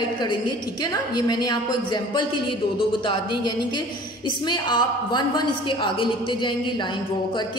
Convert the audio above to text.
करेंगे, ठीक है ना। ये मैंने आपको एग्जाम्पल के लिए दो दो बता दी, यानी कि इसमें आप 1 1 इसके आगे लिखते जाएंगे लाइन ड्रॉ करके।